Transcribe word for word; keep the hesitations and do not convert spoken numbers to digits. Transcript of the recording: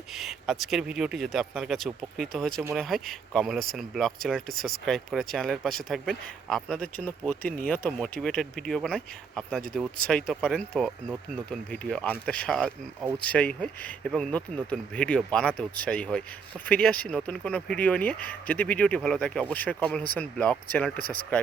আজকের ভিডিওটি যদি আপনার কাছে উপকৃত হয়েছে মনে হয়, কমল হোসেন ব্লগ চ্যানেলটি সাবস্ক্রাইব করে চ্যানেলের পাশে থাকবেন। আপনাদের জন্য প্রতিনিয়ত মোটিভেটেড ভিডিও বানাই। আপনারা যদি উৎসাহিত করেন তো নতুন নতুন ভিডিও আনতে উৎসাহী হয় এবং নতুন নতুন ভিডিও বানাতে উৎসাহী হয়। তো ফিরে আসি নতুন কোনো ভিডিও নিয়ে। যদি ভিডিওটি ভালো থাকে অবশ্যই কমল হোসেন ব্লগ চ্যানেলটি সাবস্ক্রাইব।